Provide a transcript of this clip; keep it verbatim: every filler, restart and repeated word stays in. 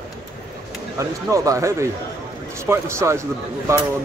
And it's not that heavy, despite the size of the barrel on.